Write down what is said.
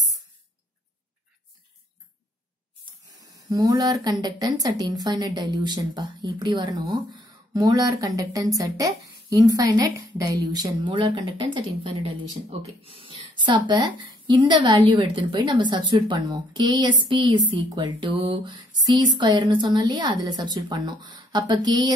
Molar conductance at infinite dilution பா, இப்படி வரணும். Molar conductance at infinite dilution, molar conductance at infinite dilution. Okay, so அப்ப இந்த value எடுத்துட்டு போய் நம்ம சப்ஸ்டியூட் பண்ணுவோம். KSP is equal to C ஸ்கொயர்னு சொன்னோம் இல்லையா, அதுல சப்ஸ்டியூட் பண்ணோம். அப்ப